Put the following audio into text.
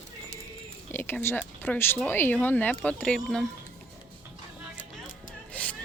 Яке вже пройшло і його не потрібно.